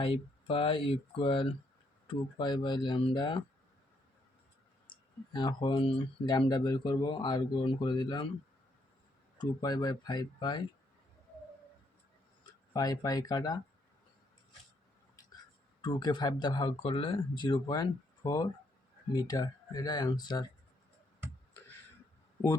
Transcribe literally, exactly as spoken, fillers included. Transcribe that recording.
Five pi equal two pi by lambda. এখন lambda বের করব, আড় গুণন করে দিলাম, two pi by five pi, pi pi কাটা, টুকে ফাইভ দিয়ে ভাগ করলে zero point four metre. এটা অ্যান্সার।